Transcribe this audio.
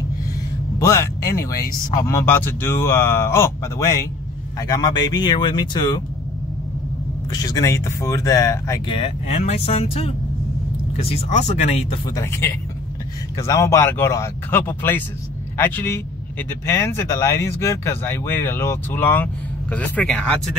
But anyways, I'm about to do, oh, by the way, I got my baby here with me too, because she's gonna eat the food that I get, and my son too, because he's also gonna eat the food that I get. Because I'm about to go to a couple places. Actually, it depends if the lighting's good, because I waited a little too long, because it's freaking hot today.